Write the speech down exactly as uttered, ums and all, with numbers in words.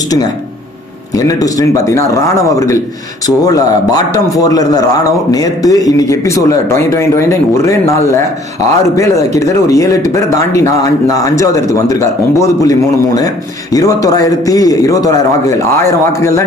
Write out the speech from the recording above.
ட்விஸ்ட்டுங்க. என்ன ட்விஸ்ட்னு பார்த்தீங்கன்னா, ராணவ் அவர்கள். ஸோ பாட்டம் ஃபோர்ல இருந்த ராணவ் நேத்து இன்னைக்கு எபிசோட்ல டொயின் டொயின் டொயின் டொயின் ஒரே நாள்ல ஆறு பேர், கிட்டத்தட்ட ஒரு ஏழு எட்டு பேர் தாண்டி நான் அஞ்ச- நான் அஞ்சாவது இடத்துக்கு வந்திருக்கார். ஒன்பது புள்ளி மூணு மூணு, இருபத்தோராயிரத்தி இருபத்தோராயிரம் வாக்குகள், ஆயிரம் வாக்குகள் தான்.